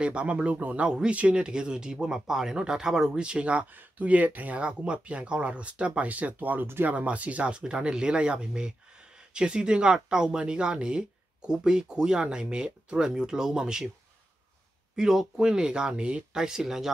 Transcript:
ဘာမှမလုပ်တော့နောက် Reece James နဲ့တကယ်ဆိုရင်ဒီပွဲမှာပါတယ်နော်ဒါထားပါတော့ Reece James ကသူ့ရဲ့ဒဏ်ရာကအခုမှပြန်ကောင်းလာတော့ step by step သွားလို့ဒုတိယပိုင်းမှာစီစာဆွေတာနဲ့လဲလိုက်ရပါမယ်။ Chelsea တင်းကတောင်ပံတွေကနေဂိုးပေးဂိုးရနိုင်မဲ့ threat မျိုးတစ်လုံးမှမရှိဘူး။ပြီးတော့ကွင်းလယ်ကနေတိုက်စစ်လမ်းကြောင်း။